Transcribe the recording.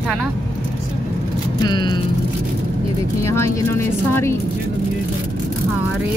था ना। ये देखिए यहाँ इन्होंने सारी, हाँ, रेत।